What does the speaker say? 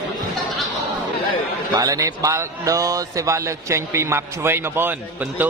បាទ ឥឡូវនេះបាល់ដូសេវាលើកចេញពីម៉ាប់ឆ្វេងបងប្អូន ពិន្ទុ។